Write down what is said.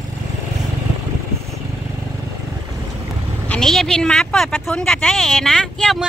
อันนี้ยายพินมาเปิดประทุนกับเจ๊เอ๋นะเที่ยวเมือง